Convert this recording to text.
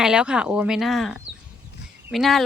แล้วค่ะ โอ้ไม่น่า